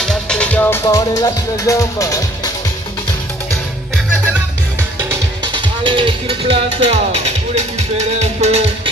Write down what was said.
Lâche les jambes, on relâche les jambes. Allez, sur place, pour récupérer un peu.